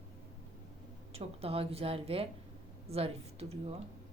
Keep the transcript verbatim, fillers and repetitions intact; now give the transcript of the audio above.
Çok daha güzel ve zarif duruyor.